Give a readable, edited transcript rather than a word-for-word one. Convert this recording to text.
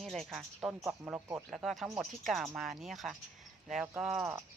นี่เลยค่ะ ต้นกวักมรกตแล้วก็ทั้งหมดที่กล่าวมาเนี่ยค่ะ แล้วก็